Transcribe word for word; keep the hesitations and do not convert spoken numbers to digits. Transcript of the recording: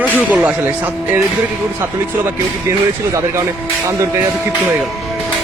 শুরু করলো আসলে? ছাত্র- এর ভিতরে কি কোনো ছাত্রলীগ ছিল বা কেউ কি বের হয়েছিল, যাদের কারণে আন্দোলনকারীরা এত ক্ষিপ্ত হয়ে গেল?